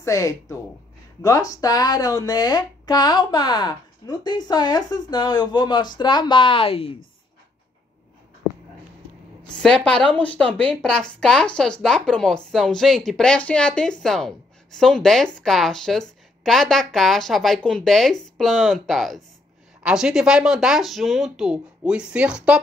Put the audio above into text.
Certo. Gostaram, né? Calma! Não tem só essas não, eu vou mostrar mais. Separamos também para as caixas da promoção. Gente, prestem atenção. São 10 caixas. Cada caixa vai com 10 plantas. A gente vai mandar junto os